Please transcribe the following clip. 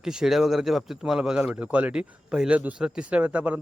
की शेळ्या वगैरेच्या बाबतीत तुम्हाला बघायला भेटेल क्वालिटी. पहिल्या, दुसऱ्या, तिसऱ्या वेतापर्यंत.